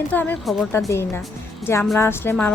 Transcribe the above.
কিন্তু আমি খবরটা দিই না যে আমরা আসলে মা।